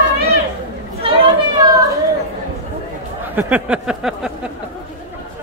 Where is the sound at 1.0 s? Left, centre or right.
Right.